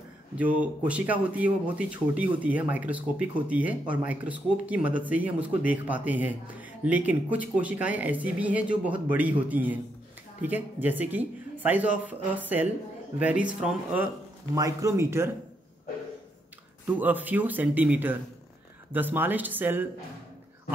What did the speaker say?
जो कोशिका होती है वो बहुत ही छोटी होती है, माइक्रोस्कोपिक होती है और माइक्रोस्कोप की मदद से ही हम उसको देख पाते हैं। लेकिन कुछ कोशिकाएं ऐसी भी हैं जो बहुत बड़ी होती हैं, ठीक है, जैसे कि size of a cell varies from a micrometer to a few centimetre. The smallest cell।